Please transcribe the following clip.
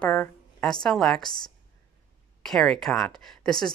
SLX Carrycot. This is